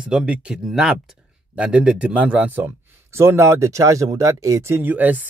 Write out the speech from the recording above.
Don be kidnapped and then they demand ransom. So now they charge them with that 18 U.S.